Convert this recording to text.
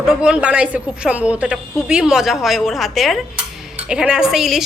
ছোট বোন বানাইছে খুব সম্ভবত, এটা খুবই মজা হয় ওর হাতের। এখানে আছে ইলিশ।